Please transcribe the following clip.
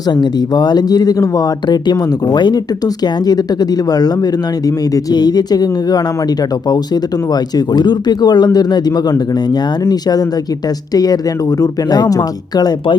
സംഗതി വാലഞ്ചേരി ഇതൊക്കെ water ATM വന്നു. കോയിൻ ഇട്ടിട്ടും സ്കാൻ ചെയ്തിട്ടൊക്കെ ഇതിൽ വെള്ളം വരുന്നതാണ് ഇതിമ എഴുതി വെച്ചൊക്കെ നിങ്ങൾക്ക് കാണാൻ വേണ്ടിയിട്ടോ. പൗസ് ചെയ്തിട്ടൊന്ന് വായിച്ചു നോക്കി. 1 ഉറുപ്പ്യക്ക് വെള്ളം തരുന്ന ഇതിമ കണ്ടിക്കണേ. ഞാനും നിഷാദ് എന്താക്കി ടെസ്റ്റ് ചെയ്യാരുതാണ്ട് 1 ഉറുപ്പ്യ. മക്കളെ.